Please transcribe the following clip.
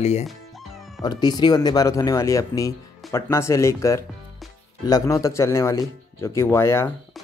है। और तीसरी वंदे भारत होने वाली है अपनी पटना से लेकर लखनऊ तक चलने वाली, जो कि वाया।